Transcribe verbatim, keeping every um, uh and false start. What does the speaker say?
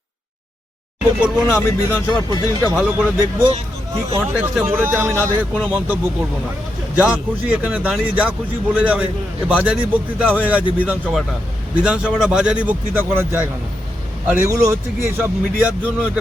করবো না, আমি বিধানসভার প্রসিডিংটা ভালো করে দেখব, কি কন্টেক্সটে বলেছে আমি না দেখে কোনো মন্তব্য করব না। যা খুশি এখানে দাঁড়িয়ে যা খুশি বলে যাবে, এ বাজারি বক্তৃতা হয়ে গেছে বিধানসভাটা। বিধানসভাটা বাজারি বক্তৃতা করার জায়গা না। আর এগুলো হচ্ছে কি, এসব মিডিয়ার জন্য এটা।